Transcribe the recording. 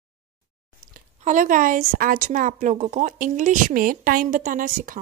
Hello guys, आज मैं आप लोगों को इंग्लिश में टाइम बताना सिखाऊं।